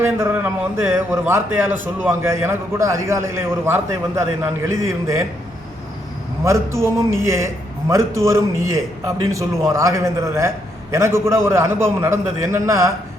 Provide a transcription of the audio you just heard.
ராகவேந்திரரை நம்ம வந்து ஒரு வார்த்தையால் சொல்லுவாங்க. எனக்கு கூட அதிகாலையில் ஒரு வார்த்தை வந்து அதை நான் எழுதியிருந்தேன். மருத்துவமும் நீயே மருத்துவரும் நீயே அப்படின்னு சொல்லுவோம் ராகவேந்திரரை. எனக்கு கூட ஒரு அனுபவம் நடந்தது. என்னென்னா,